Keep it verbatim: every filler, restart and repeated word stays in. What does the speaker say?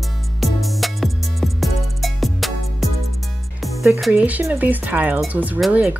The creation of these tiles was really a